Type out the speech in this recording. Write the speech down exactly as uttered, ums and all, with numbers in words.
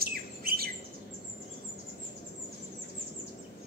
(no speech)